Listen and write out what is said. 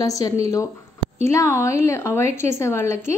Loss జర్నీలో. ఇలా oil avoid చేసే వాళ్ళకి.